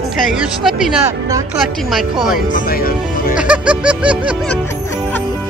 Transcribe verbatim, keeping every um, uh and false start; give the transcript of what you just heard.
Okay, you're slipping up, not collecting my coins. Oh, my bad.